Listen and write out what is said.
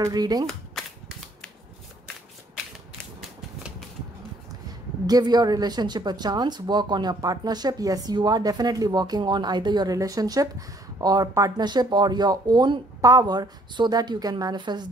Reading. Give your relationship a chance. Work on your partnership. Yes, you are definitely working on either your relationship or partnership or your own power so that you can manifest.